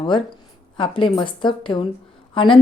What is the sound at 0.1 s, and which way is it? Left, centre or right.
Speech, left.